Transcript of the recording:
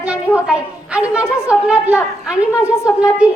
बदनामी होत आहे आणि माझ्या स्वप्नातील.